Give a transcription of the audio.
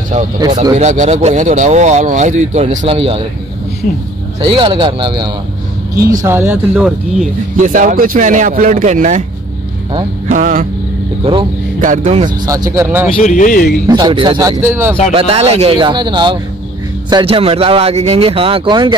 अच्छा होता। ਤੁਹਾਡਾ ਬੇੜਾ ਗਰਕ ਹੋਇਆ, ਤੁਹਾਡਾ ਉਹ ਹਾਲ ਹੋਣਾ ਸੀ, ਤੁਸੀਂ ਤੁਹਾਡੀ ਨਸਲਾਂ ਵੀ ਯਾਦ ਰੱਖਣੀਆਂ। ਸਹੀ ਗੱਲ ਕਰਨਾ ਪਿਆ ਵਾਂ। ਕੀ ਸਾਲਿਆ ਤੇ ਲਾਹੌਰ ਕੀ है? ये सब कुछ मैंने अपलोड करना है। हाँ। हाँ। ਤੇ ਕਰੋ। कर दूंगा। सच करना है। मशहूरी होएगी। मशहूरी हो जाएगी। पता लगेगा। जनाब। सर झमर साहब आके कहेंगे, हाँ, कौन।